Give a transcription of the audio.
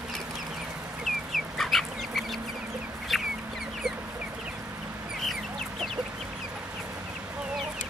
(no speech)